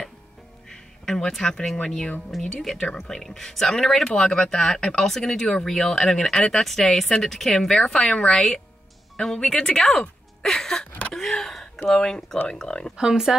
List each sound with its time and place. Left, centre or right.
0.7 s a sound: centre
1.8 s speech: centre
11.1 s gasp: centre
11.9 s speech: centre
12.9 s speech: centre